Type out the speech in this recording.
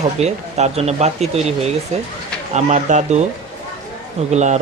হবে, তার জন্য বাতি তৈরি হয়ে গেছে। আমার দাদু ওগুলা।